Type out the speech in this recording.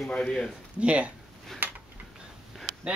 Ideas. Yeah.